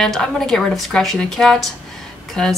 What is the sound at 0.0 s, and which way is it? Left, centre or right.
A woman's voice, centre.